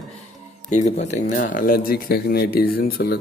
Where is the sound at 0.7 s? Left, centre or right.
Left.